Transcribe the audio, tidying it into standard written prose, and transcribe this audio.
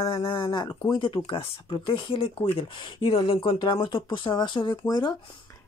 Nada, nada. Cuide tu casa, protégela y cuídela. ¿Y dónde encontramos estos posavasos de cuero?